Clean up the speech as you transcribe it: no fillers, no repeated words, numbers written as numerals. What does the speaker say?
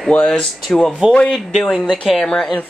Was to avoid doing the camera in